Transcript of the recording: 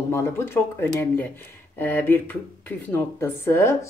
Olmalı. Bu çok önemli bir püf noktası.